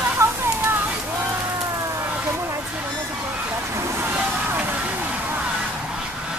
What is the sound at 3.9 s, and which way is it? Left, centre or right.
Vehicle, right.